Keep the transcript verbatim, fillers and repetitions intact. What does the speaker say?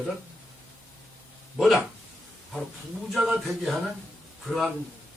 뭐냐? 바로 부자가 되게 하는 그러한.